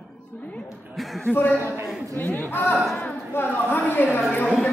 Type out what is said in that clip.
それ、あ、ハビエルが。